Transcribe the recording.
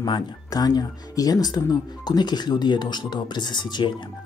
Manja, tanja i jednostavno kod nekih ljudi je došlo do prezasićenja.